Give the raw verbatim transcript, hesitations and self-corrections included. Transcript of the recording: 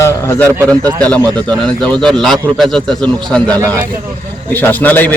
हजारपर्यंतच त्याला मदत होणार आणि जवळजवळ लाख रुपयाचं त्याचं नुकसान झालं आहे. मी शासनालाही.